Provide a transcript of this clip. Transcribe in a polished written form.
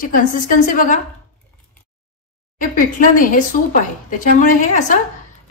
Consistency बघा, हे पिठलं नाही, हे soup आहे, त्याच्यामुळे हे असं.